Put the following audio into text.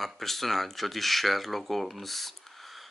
Al personaggio di Sherlock Holmes.